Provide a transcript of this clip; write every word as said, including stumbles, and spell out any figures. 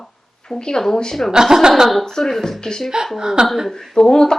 보기가 너무 싫어요. 목소리도, 목소리도 듣기 싫고 그리고 너무 딱.